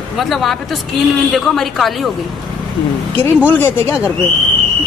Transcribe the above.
मतलब वहाँ पे तो स्किन वीन देखो हमारी काली हो गई। क्रीम भूल गए थे क्या घर पे?